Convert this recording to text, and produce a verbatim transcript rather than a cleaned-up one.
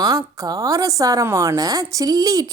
காரசாரமான சில்லி.